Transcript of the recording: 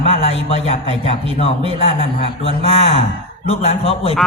มาลัยบ่อยากไกลจากพี่น้อง เวลานั้นหากด่วนมา ลูกหลานขออวย